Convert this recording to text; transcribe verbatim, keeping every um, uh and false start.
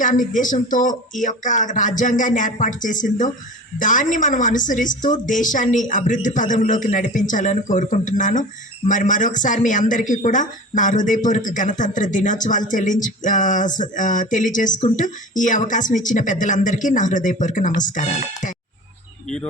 ఉద్దేశంతో ఈ యొక్క రాజ్యాంగాన్ని ఏర్పాటు చేసిందో దాన్ని మనం అనుసరిస్తూ దేశాన్ని అభివృద్ధి పదంలోకి నడిపించాలని కోరుకుంటున్నాను. మరి మరొకసారి మీ అందరికీ కూడా నా హృదయపూర్వక గణతంత్ర దినోత్సవాలు చెల్లించు ఆ, స- ఆ, తెలియజేసుకుంటూ ఈ అవకాశం ఇచ్చిన పెద్దలందరికీ నా హృదయపూర్వక నమస్కారాలు. ఈరోజు.